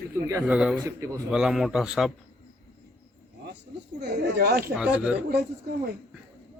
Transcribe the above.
बघा, भला मोठा साप, अजगर. उडायचंच काम आहे.